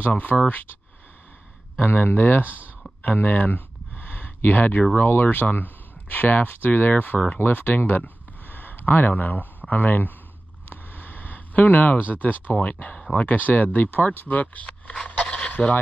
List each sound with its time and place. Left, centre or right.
0.1 s speech: left
1.8 s speech: left
3.0 s a sound: left
4.9 s speech: left
7.3 s speech: left
10.7 s a sound: left
12.6 s speech: left